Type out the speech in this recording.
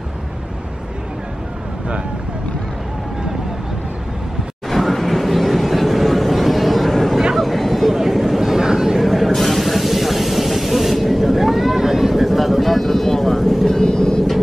È stata un'altra nuova.